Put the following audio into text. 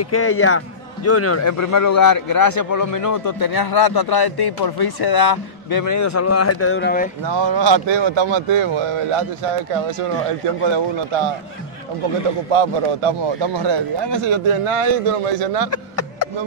Quisqueya Junior, en primer lugar, gracias por los minutos. Tenías rato atrás de ti, por fin se da. Bienvenido, saluda a la gente de una vez. No, activo, estamos activos. De verdad, tú sabes que a veces el tiempo de uno está un poquito ocupado, pero estamos ready. A veces yo estoy en nada y tú no me dices nada. No.